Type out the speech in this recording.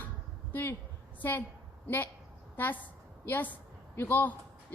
둘, 셋, 넷, 다섯, 여섯, 일곱.